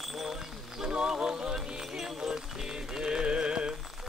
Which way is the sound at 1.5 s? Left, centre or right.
Centre.